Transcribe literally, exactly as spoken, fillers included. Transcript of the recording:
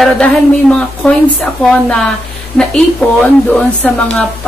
Pero dahil may mga coins ako na naipon doon sa mga